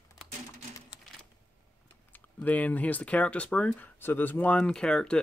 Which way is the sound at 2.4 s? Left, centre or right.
Centre.